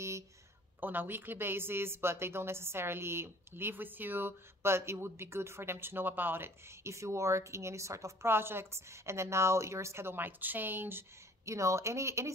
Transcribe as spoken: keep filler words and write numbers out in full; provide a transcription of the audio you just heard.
On a weekly basis, but they don't necessarily live with you, but it would be good for them to know about it. If you work in any sort of projects and then now your schedule might change, you know, any, any.